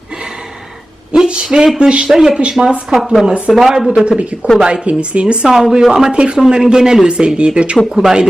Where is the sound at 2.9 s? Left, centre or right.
Centre.